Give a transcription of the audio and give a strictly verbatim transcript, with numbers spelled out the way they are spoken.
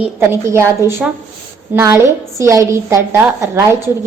ತನಿಖೆಗೆ ಆದೇಶ. ನಾಳೆ ಸಿಐಡಿ ತಂಡ ರಾಯಚೂರಿಗೆ.